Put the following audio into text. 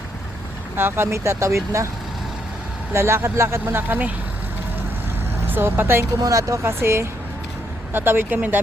Kami tatawid na. Lalakad-lakad muna kami. So patayin ko muna to kasi tatawid kami.